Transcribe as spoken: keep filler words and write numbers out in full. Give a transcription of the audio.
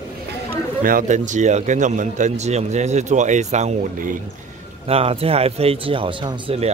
我们要登机了，跟着我们登机。我们今天是坐 A 三五零，那这台飞机好像是两。